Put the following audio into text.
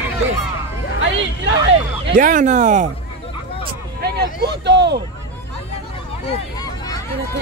Ahí, mira. Diana. En el punto.